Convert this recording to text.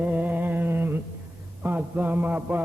อัสมะป